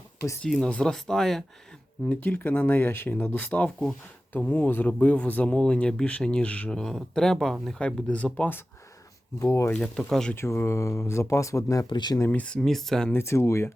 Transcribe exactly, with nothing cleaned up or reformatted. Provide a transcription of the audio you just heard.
Постійно зростає, не тільки на неї, а ще й на доставку. Тому зробив замовлення більше, ніж е, треба. Нехай буде запас, бо, як то кажуть, е, запас в одне причини місце не цілує.